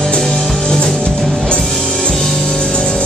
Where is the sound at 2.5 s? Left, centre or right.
Centre.